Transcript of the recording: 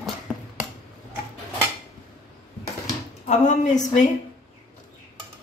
अब हम इसमें